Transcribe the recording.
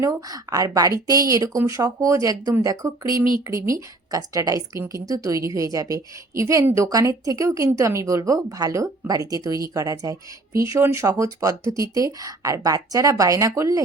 আর বাড়িতেই এরকম সহজ একদম দেখো creamy creamy custard ice cream কিন্তু তৈরি হয়ে যাবে। ইভেন দোকানের থেকেও কিন্তু আমি বলবো ভালো বাড়িতে তৈরি করা যায় ভীষণ সহজ পদ্ধতিতে। আর বাচ্চারা বায়না করলে।